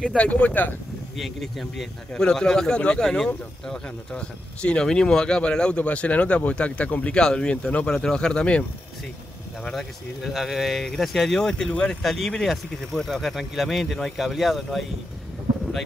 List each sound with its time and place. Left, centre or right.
0.0 s speech: centre
1.1 s speech: centre
9.7 s speech: centre
12.0 s speech: centre